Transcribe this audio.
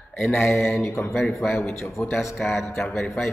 NIN, you can verify with your voter's card, you can verify.